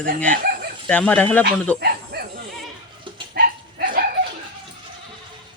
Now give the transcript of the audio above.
இதுங்க செம ரகலை பண்ணுதோ.